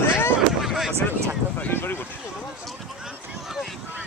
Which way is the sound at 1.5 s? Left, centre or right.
Left.